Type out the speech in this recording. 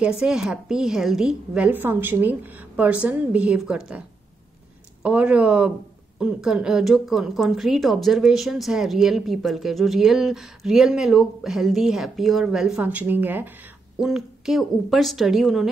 कैसे happy, healthy, well functioning person behave करता है। और जो कॉन्क्रीट ऑब्जर्वेशंस हैं रियल पीपल के, जो रियल में लोग हेल्दी, हैप्पी और वेल फंक्शनिंग है, उनके ऊपर स्टडी उन्होंने।